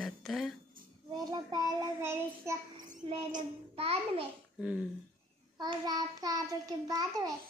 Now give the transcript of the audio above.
आता है। मेरा पहला परीक्षा मेरे बाद में और आपका के बाद में।